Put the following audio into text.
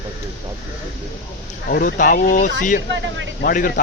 ಅವರು ತಾವು ಮಾಡಿದ್ರು.